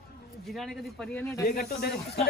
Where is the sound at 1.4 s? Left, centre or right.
Left.